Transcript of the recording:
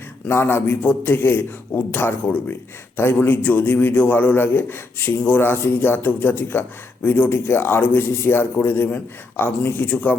নানা বিপদ থেকে উদ্ধার করবে। তাই বলি, যদি ভিডিও ভালো লাগে সিংহ রাশির জাতক জাতিকা ভিডিওটিকে আরও বেশি শেয়ার করে দেবেন। আপনি কিছু।